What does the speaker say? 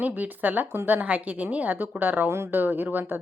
Beads ಎಲ್ಲ ಕುಂದನ್ ಹಾಕಿದ್ದೀನಿ, ಅದು ಕೂಡ ರೌಂಡ್ ಇರುವಂಥದ್ದು.